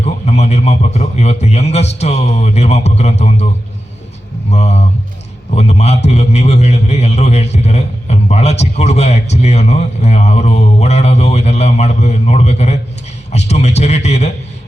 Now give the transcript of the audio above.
ನಮ್ಮ ನಿರ್ಮಾಪಕರು ಇವತ್ತು ಯಂಗೆಸ್ಟ್ ನಿರ್ಮಾಪಕರು ಅಂತ ಒಂದು ಮಾತು ಇವಾಗ ನೀವು ಹೇಳಿದ್ರಿ, ಎಲ್ಲರೂ ಹೇಳ್ತಿದ್ದಾರೆ. ಭಾಳ ಚಿಕ್ಕ ಹುಡುಗ ಆ್ಯಕ್ಚುಲಿ ಅವನು. ಅವರು ಓಡಾಡೋದು ಇದೆಲ್ಲ ನೋಡ್ಬೇಕಾದ್ರೆ ಅಷ್ಟು ಮೆಚುರಿಟಿ ಇದೆ.